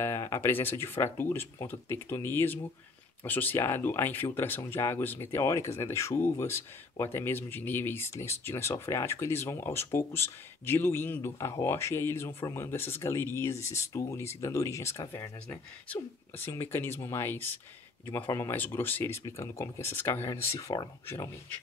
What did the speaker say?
A presença de fraturas por conta do tectonismo, associado à infiltração de águas meteóricas, né, das chuvas, ou até mesmo de níveis de lençol freático, eles vão aos poucos diluindo a rocha e aí eles vão formando essas galerias, esses túneis e dando origem às cavernas, né? Isso é assim, um mecanismo mais, de uma forma mais grosseira, explicando como que essas cavernas se formam, geralmente.